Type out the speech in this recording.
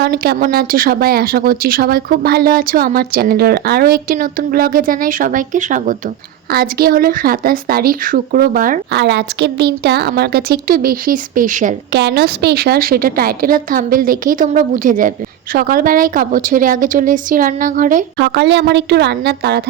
কেমন আছো সবাই? আশা করছি সবাই খুব ভালো আছো। আমার চ্যানেলের আরও একটি নতুন ব্লগে জানাই সবাইকে স্বাগত। আজকে হলো 27 তারিখ শুক্রবার, আর আজকের দিনটা আমার কাছে একটু বেশি স্পেশাল। কেন স্পেশাল সেটা টাইটেল আর থাম্বনেল দেখেই তোমরা বুঝে যাবে। সকালবেলায় কাপড় ছেড়ে আগে চলে এসেছি রান্নাঘরে। সকালে আমার একটু রান্নার তাড়া।